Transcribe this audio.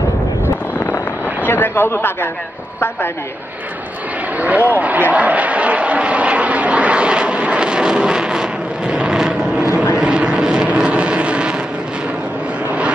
现在高度大概300米。哦。远。